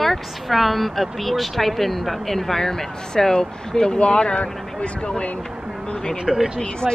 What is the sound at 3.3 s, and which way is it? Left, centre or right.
Speech, left.